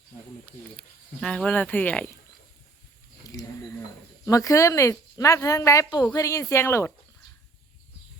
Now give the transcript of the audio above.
มาคนละที มาคนละเถื่อย ดีทั้งบูมา เมื่อคืนนี่มาทางใดปู่คือได้ยินเสียงโหลด